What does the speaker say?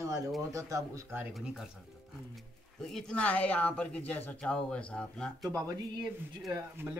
वाले वो होता तब उस कार्य को नहीं कर सकता था। तो इतना है यहाँ पर कि जैसा चाहो वैसा अपना। तो बाबा जी ये मतलब।